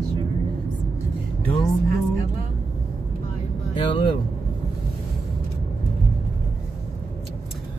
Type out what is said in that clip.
Sure is. Don't know. Ella. Bye bye. LL.